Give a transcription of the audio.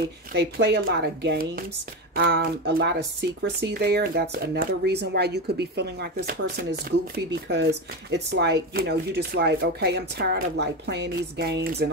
They play a lot of games, a lot of secrecy there. That's another reason why you could be feeling like this person is goofy, because it's like, you know, you just like, okay, I'm tired of like playing these games and